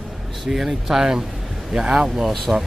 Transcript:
You see, anytime you outlaw something,